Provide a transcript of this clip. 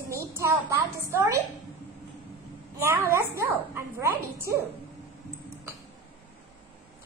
Me tell about the story? Now let's go. I'm ready too.